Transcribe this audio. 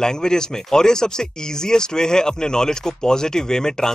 Languages में। और ये सबसे ईजीएस्ट वे है अपने नॉलेज को पॉजिटिव वे में।